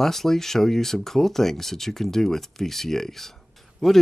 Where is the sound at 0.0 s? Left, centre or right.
Centre.